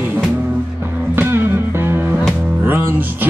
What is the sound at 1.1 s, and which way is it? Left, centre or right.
Music, right.